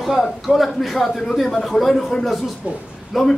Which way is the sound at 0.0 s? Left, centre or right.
Centre.